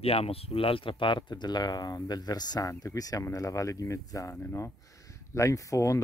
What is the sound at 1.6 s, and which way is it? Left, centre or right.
Speech, left.